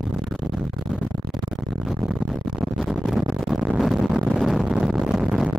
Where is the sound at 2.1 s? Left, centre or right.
Centre.